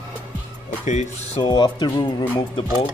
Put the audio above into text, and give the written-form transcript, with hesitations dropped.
Okay, so after we remove the bolt,